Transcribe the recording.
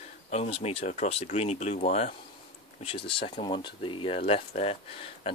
Ohms meter across the greeny blue wire, which is the second one to the left there, and